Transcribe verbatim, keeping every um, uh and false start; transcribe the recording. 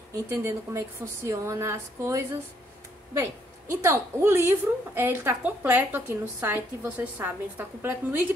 Entendendo como é que funciona as coisas. Bem, então, o livro, ele tá completo aqui no site, vocês sabem, ele tá completo no.